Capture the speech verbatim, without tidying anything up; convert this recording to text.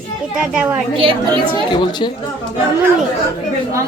এটা দেওয়ার। কে বলেছে? কে বলছে? মামুনি।